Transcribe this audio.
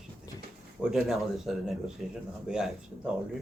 ওইটা নিয়ে আমাদের সাথে নেগোসিয়েশন হবে। আইএফসি তো অলরেডি।